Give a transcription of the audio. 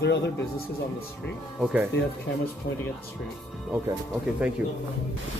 There are other businesses on the street. Okay. They have cameras pointing at the street. Okay, thank you.